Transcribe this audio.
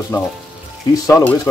ना हो। 30 साल हो गए।